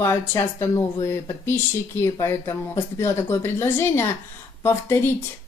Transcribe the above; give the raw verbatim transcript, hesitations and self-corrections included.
Часто новые подписчики, поэтому поступило такое предложение повторить.